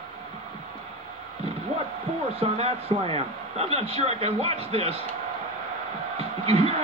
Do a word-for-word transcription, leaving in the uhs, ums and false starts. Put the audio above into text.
What force on that slam. I'm not sure I can watch this. You hear